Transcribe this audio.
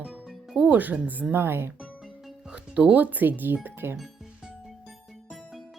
кожен знає. Хто це, дітки?